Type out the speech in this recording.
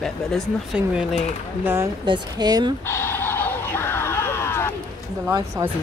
Bit, but there's nothing really there. There's him. The life size is